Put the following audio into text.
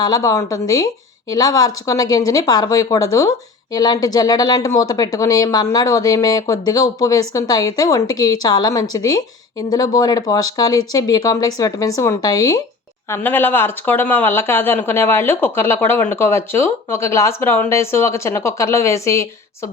చాలా బాగుంటుంది. ఇలా వార్చుకున్న గింజని పారబోయకూడదు. ఇలాంటి జల్లెడ లాంటి మూత పెట్టుకుని మర్నాడు ఉదయమే కొద్దిగా ఉప్పు వేసుకుని తాగితే ఒంటికి చాలా మంచిది. ఇందులో బోలెడు పోషకాలు ఇచ్చే B complex vitamins ఉంటాయి. అన్నం ఇలా వార్చుకోవడం మా వల్ల కాదు అనుకునే వాళ్ళు కుక్కర్లో కూడా వండుకోవచ్చు. ఒక glass brown rice ఒక చిన్న కుక్కర్లో వేసి.